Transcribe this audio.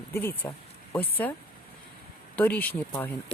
Дивіться, ось це торішній пагін.